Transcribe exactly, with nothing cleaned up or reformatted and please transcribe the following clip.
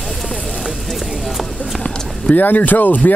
Be on your toes. Be